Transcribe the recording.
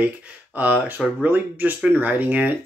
So I've really just been riding it.